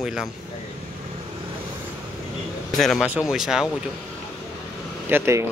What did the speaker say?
15. Tiếp theo là mã số 16 cô chú. Giá tiền.